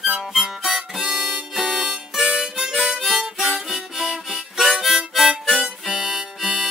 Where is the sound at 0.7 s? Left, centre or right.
Centre.